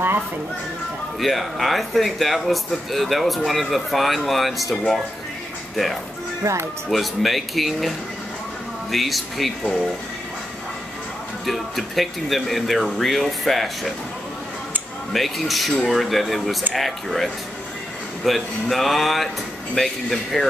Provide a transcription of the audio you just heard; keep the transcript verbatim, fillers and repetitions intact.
Laughing at anybody. Yeah, I think that was the uh, that was one of the fine lines to walk down. Right. Was making these people, de- depicting them in their real fashion, making sure that it was accurate, but not making them